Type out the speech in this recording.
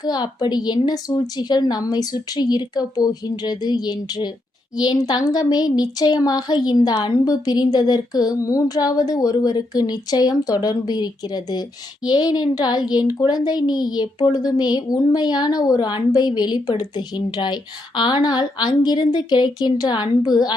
அப்படி என்ன சூழ்ச்சிகள் நம்மை சுற்றி இருக்கப் போகின்றது என்று. என் தங்கமே, நிச்சயமாக இந்த அன்பு பிரிந்ததற்கு மூன்றாவது ஒருவருக்கு நிச்சயம் தொடர்பு இருக்கிறது. ஏனென்றால் என் குழந்தை, நீ எப்பொழுதுமே உண்மையான ஒரு அன்பை வெளிப்படுத்துகின்றாய். ஆனால் அங்கிருந்து கிடைக்கின்ற அன்பு.